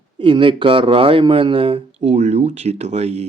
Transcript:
І не карай мене у люті Твоїй.